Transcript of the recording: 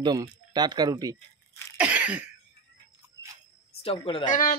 একদম টাটকা রুটি। স্টপ করে দাও।